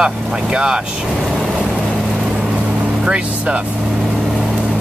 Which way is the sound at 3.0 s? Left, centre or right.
Right.